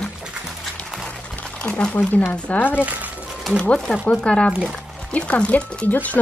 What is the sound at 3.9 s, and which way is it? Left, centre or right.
Speech, left.